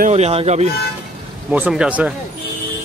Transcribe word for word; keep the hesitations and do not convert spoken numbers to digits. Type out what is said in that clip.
और यहाँ का भी मौसम कैसा है।